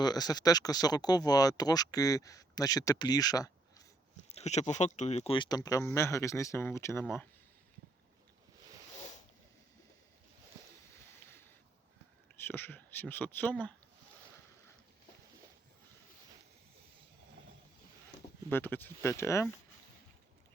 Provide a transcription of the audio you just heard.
SFT-шка 40 трошки, наче тепліша. Хоча по факту якоїсь там прям мега різниці, мабуть, і нема. Все ж 707. Б35АМ.